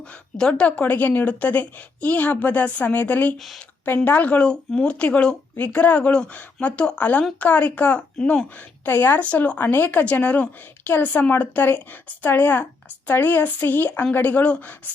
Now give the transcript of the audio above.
ದೊಡ್ಡ ಕೊಡುಗೆ ನೀಡುತ್ತದೆ. ಈ ಹಬ್ಬದ ಸಮಯದಲ್ಲಿ ಪೆಂಡಾಲ್ಗಳು, ಮೂರ್ತಿಗಳು, ವಿಗ್ರಹಗಳು ಮತ್ತು ಅಲಂಕಾರಿಕವನ್ನು ತಯಾರಿಸಲು ಅನೇಕ ಜನರು ಕೆಲಸ ಮಾಡುತ್ತಾರೆ. ಸ್ಥಳೀಯ ಸಿಹಿ ಅಂಗಡಿಗಳು.